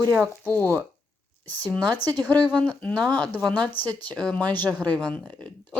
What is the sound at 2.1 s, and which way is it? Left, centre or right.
Speech, right.